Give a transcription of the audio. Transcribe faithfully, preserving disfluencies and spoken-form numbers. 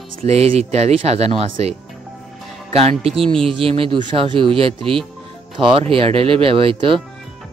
Sledge ইত্যাদি সাজানো আছে। কন-টিকি মিউজিয়ামে দুঃসাহসিক অভিযাত্রী থর হেয়ারডেলের ব্যবহৃত।